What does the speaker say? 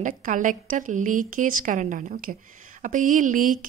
Collector leakage കറണ്ടാണ്. Okay, അപ്പോൾ ഈ leakage